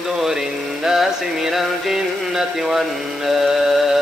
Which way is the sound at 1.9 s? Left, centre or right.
Centre.